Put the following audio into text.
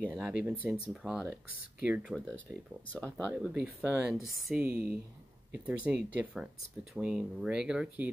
I've even seen some products geared toward those people. So I thought it would be fun to see if there's any difference between regular keto.